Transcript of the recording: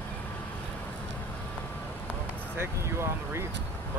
It's taking you on the reef.